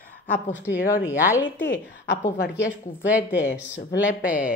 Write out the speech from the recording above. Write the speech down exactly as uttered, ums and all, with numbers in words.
Από σκληρό reality, από βαριές κουβέντες, βλέπε.